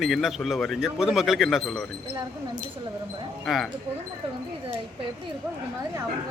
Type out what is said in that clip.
நீங்கள் என்ன சொல்ல வர்றீங்க? பொதுமக்களுக்கு என்ன சொல்ல வர்றீங்க? எல்லாருக்கும் நன்றி சொல்ல விரும்புகிறேன். இது பொதுமக்கள் வந்து இதை இப்போ எப்படி இருக்கோ இது மாதிரி அவங்க.